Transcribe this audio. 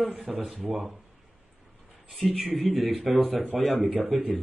Que ça va se voir. Si tu vis des expériences incroyables, mais qu'après tu es